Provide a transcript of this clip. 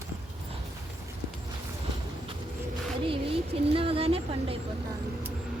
మరి ఇవి చిన్నవిగానే పండు అయిపోతాను.